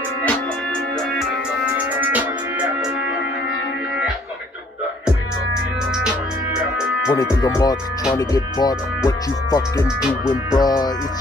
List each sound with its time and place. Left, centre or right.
2.0 s music: centre
6.0 s music: centre
7.2 s speech: centre